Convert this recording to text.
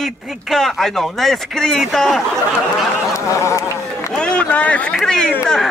Critica, ah no, una escrita. Una escrita.